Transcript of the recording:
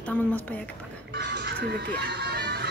Estamos más para allá que para acá. Así de que ya.